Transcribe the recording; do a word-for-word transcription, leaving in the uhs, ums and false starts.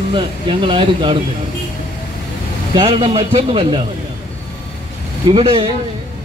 ഞങ്ങൾ ആരും കാണുന്നില്ല. കാരണം മറ്റൊന്നുമല്ല, ഇവിടെ.